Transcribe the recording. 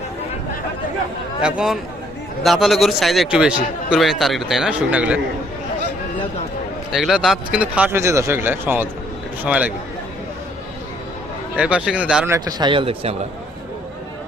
এখন দাঁতালো গরুর সাইজ একটু বেশি কুরবানির টার্গেট, তাই না? শুকনাগুলো এগুলো দাঁত কিন্তু ফাঁস হয়েছে দর্শক, এগুলো সম্ভবত একটু সময় লাগবে। এর পাশে কিন্তু দারুণ একটা সাইয়াল দেখছি আমরা।